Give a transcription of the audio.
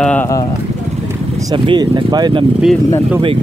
Sa bill, nagbayad ng bill ng tubig.